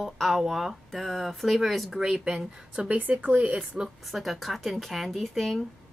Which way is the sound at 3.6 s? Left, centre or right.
Centre.